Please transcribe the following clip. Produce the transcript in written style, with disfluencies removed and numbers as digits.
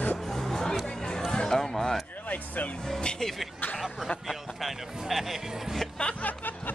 Oh my. You're like some David Copperfield kind of fag.